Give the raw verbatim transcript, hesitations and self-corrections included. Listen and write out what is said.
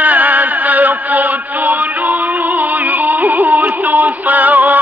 تقتلوا يوسف.